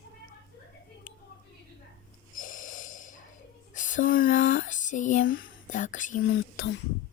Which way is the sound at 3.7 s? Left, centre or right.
Left.